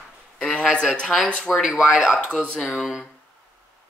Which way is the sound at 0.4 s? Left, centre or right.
Centre.